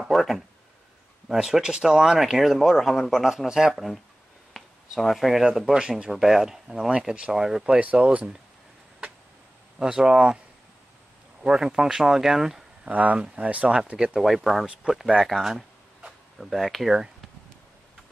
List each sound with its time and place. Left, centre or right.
0.0 s speech: centre
1.3 s speech: centre
4.6 s a sound: centre
5.4 s speech: centre
7.6 s speech: right
9.8 s speech: centre
11.4 s speech: centre
12.8 s speech: right
14.2 s speech: centre